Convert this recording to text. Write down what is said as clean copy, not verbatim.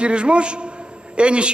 Χειρισμούς.